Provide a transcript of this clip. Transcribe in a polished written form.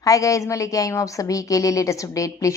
Hi guys, मैं लेके आई हूँ आप सभी के लिए latest update. Please.